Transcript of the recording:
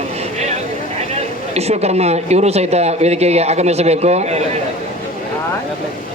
ವಿಶ್ವಕರ್ಮ ಇವರು ಸಹಿತ ವೇದಿಕೆಗೆ ಆಗಮಿಸಬೇಕು.